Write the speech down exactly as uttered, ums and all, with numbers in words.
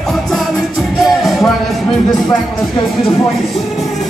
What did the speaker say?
Right, let's move this back. Let's go through the points.